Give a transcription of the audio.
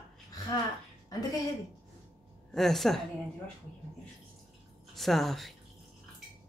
خا عندك هذه. صافي. خلينا نديروها شوية، ما نديروش بزاف. صافي.